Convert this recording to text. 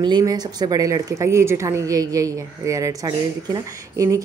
Family में सबसे बड़े लड़के का, ये जेठानी यही है, ये रेड साड़ी दिखी ना, इन्हीं।